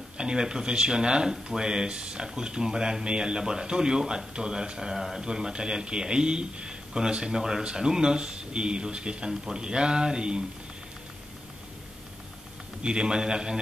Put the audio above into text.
A nivel profesional, pues acostumbrarme al laboratorio, a todo el material que hay ahí, conocer mejor a los alumnos y los que están por llegar y de manera